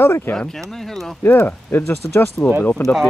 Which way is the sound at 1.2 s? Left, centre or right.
Left.